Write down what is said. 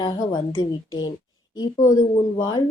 வந்துவிட்டேன். இப்போது உன் வாழ்வில்.